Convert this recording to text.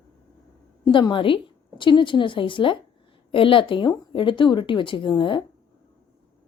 இந்த மாதிரி சின்ன சின்ன சைஸில் எல்லாத்தையும் எடுத்து உருட்டி வச்சுக்கோங்க.